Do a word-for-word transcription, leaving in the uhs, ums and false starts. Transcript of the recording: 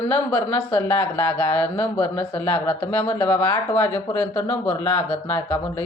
Number नसल लागला गा, नंबर नसल लागला. तर मी म्हणलं, बाबा आठ वाजेपर्यंत नंबर लागत नाही का म्हणलं.